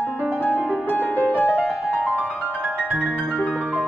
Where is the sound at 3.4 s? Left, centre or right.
Centre.